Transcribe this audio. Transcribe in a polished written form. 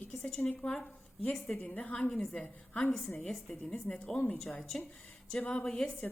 İki seçenek var. Yes dediğinde hangisine yes dediğiniz net olmayacağı için cevaba yes ya